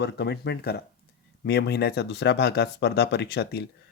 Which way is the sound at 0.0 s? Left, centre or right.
Left.